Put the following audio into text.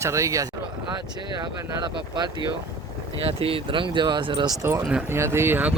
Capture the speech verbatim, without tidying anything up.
રહી ગયા છે. આ છે આબા નાળાબા પાટીઓ. અહીંયાથી ધ્રંગ જવા હશે રસ્તો અને અહીંયાથી આબા.